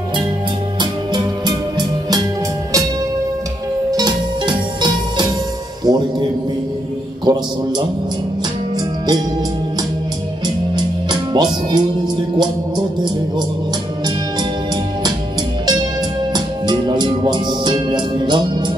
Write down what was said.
Porque mi corazón late más fuerte cuando te veo y el alma se me agiganta.